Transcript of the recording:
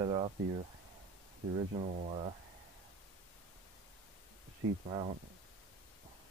Off the original sheath mount.